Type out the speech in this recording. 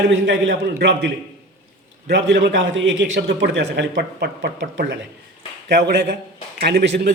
Animation काय केले आपण? ड्रॉप दिले. ड्रॉप दिल्यामुळे काय होते? एक एक शब्द पडते असं खाली, पट पट पट पट पडलेला आहे. काय अवघड आहे का ॲनिमेशनमध्ये?